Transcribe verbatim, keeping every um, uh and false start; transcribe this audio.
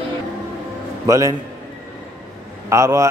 বলেন। আর।